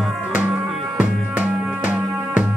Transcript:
(no speech)